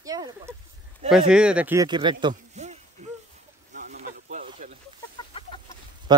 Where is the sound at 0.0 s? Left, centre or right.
Centre.